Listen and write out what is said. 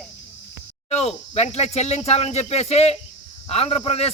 వెంటనే చెల్లించాలని చెప్పేసి ఆంధ్రప్రదేశ్.